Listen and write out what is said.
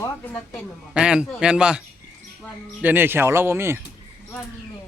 เป็นนักเต้นเหรอ แม่นแม่นบ่ วัน เดี๋ยวนี้แขวเราบ่มี วันมีแม่